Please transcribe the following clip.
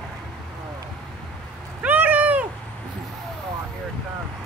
Toru! Oh, here it comes.